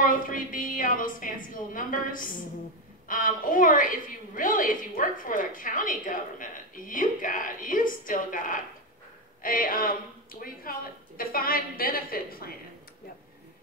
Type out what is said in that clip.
403B, all those fancy little numbers. Or if you work for the county government, you still got a, what do you call it? Defined benefit plan. Yep.